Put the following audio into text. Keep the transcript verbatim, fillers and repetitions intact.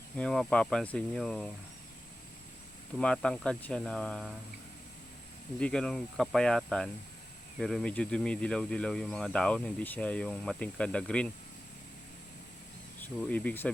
Ngayon mapapansin nyo, tumatangkad siya na hindi ganun kapayatan, pero medyo dumidilaw-dilaw yung mga dahon, hindi siya yung matingkad na green. So ibig sabihin